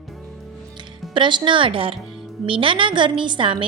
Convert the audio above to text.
પ્રશ્ન 18. મીનાના ઘરની સામે.